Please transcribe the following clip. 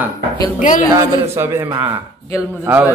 Galmudug. Kaamira soo bixi maxaa? Galmudug. Aawe.